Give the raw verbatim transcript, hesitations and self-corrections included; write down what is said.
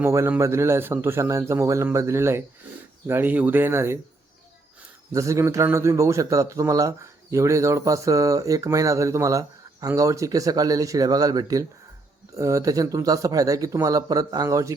Mobile number दिलेला आहे, संतोष अण्णा यांचा मोबाईल नंबर दिलेला आहे. गाडी ही उद्या येणार आहे. जसं की मित्रांनो, तुम्ही बघू शकता, आता तुम्हाला एवढे जवळपास अ, एक महिना तरी तुम्हाला अंगावरची केस काढलेले शेळ्या बघायला भेटतील. अ, त्याच्याने तुमचा असा फायदा आहे की तुम्हाला परत अंगावरची.